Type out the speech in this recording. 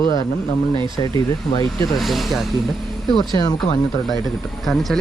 കാരണം നമ്മൾ നൈസായിട്ട് ഇത് വൈറ്റ് ത്രെഡിലേക്ക് ആക്കിയിട്ടുണ്ട്. ഇത് കുറച്ച് നമുക്ക് മഞ്ഞ ത്രെഡായിട്ട് കിട്ടും. കാരണം വെച്ചാൽ